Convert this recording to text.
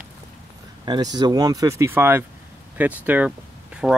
And this is a 155 Pitster Pro.